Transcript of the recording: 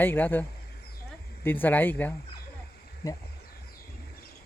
อีกแล้วเธอ ดินสไลด์อีกแล้ว เนี่ย